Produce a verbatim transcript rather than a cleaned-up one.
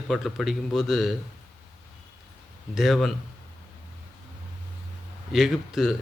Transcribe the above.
ஏற்பாட்டில் படிக்கும்போது தேவன் எகிப்து.